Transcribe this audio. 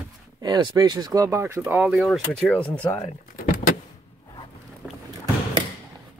And a spacious glove box with all the owner's materials inside.